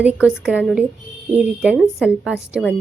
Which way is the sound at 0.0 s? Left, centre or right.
Centre.